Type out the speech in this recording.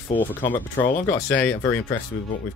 4 for Combat Patrol. I've got to say, I'm very impressed with what we've